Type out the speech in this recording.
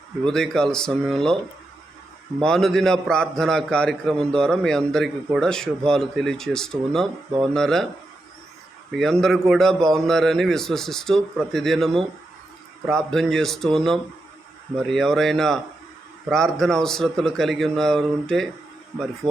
ఈ ఉదయకాల సమయంలో మానుదిన ప్రార్థనా కార్యక్రమం ద్వారా మీ అందరికీ కూడా శుభాలు తెలియచేస్తూ ఉన్నాం. బాగున్నారా? మీ అందరూ కూడా బాగున్నారని విశ్వసిస్తూ ప్రతిదినము ప్రార్థన చేస్తూ ఉన్నాం. మరి ఎవరైనా ప్రార్థన అవసరతలు కలిగి ఉన్నారు ఉంటే మరి.